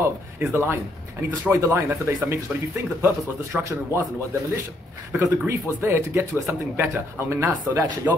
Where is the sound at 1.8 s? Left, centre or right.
Right.